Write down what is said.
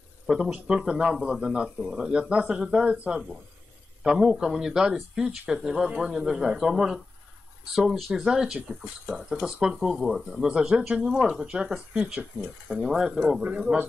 Потому что только нам была дана Тора, и от нас ожидается огонь. Тому, кому не дали спички, от него огонь не ожидается. Он может солнечные зайчики пускать, это сколько угодно. Но зажечь он не может, у человека спичек нет, понимаете, образом.